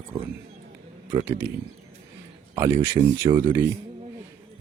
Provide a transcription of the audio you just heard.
থাকুন প্রতিদিন। আলী হোসেন চৌধুরী।